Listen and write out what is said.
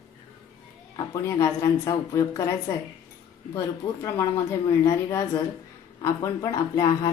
आपण या गाजरांचा उपयोग करायचा आहे. भरपूर प्रमाणामध्ये मिळणारी गाजर आपण पण आपल्या आहार.